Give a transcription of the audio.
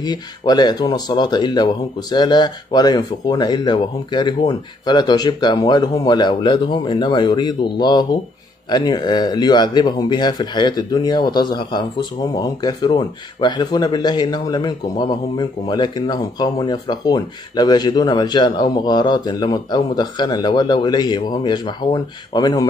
ولا يأتون الصلاة إلا وهم كسالى ولا ينفقون إلا وهم كارهون. فلا تعجبك أموالهم ولا أولادهم، إنما يريد الله أن ليعذبهم بها في الحياة الدنيا وتزهق أنفسهم وهم كافرون. ويحلفون بالله إنهم لمنكم وما هم منكم ولكنهم قوم يفرقون. لو يجدون ملجأ أو مغارات أو مدخلا لولوا إليه وهم يجمحون. ومنهم.